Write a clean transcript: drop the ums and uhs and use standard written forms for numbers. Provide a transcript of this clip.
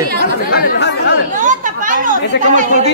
No, tapalo. Ese es como el polvito.